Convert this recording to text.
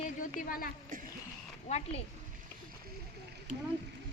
ज्योतिबाला वाटले म्हणून.